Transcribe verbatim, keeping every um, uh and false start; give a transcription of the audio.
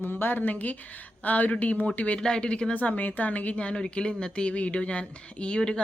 മുമ്പായിരുന്നെങ്കിൽ ആ ഒരു ഡീമോട്ടിവേറ്റഡ് ആയിട്ടിരിക്കുന്ന സമയത്താണെങ്കിൽ ഞാൻ ഒരിക്കലും ഇന്നത്തെ ഈ വീഡിയോ ഞാൻ ഈ ഒരു.